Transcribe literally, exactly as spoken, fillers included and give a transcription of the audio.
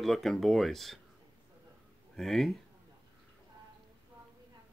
Looking boys. Hey?